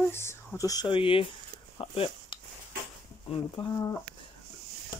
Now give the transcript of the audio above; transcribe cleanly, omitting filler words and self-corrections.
I'll just show you that bit on the back.